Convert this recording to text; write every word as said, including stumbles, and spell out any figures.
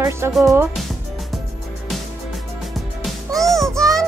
Years ago.